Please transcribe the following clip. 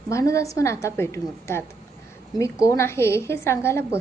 भानुदास पण आता पेटून उठतात. मी कोण आहे हे सांगायला.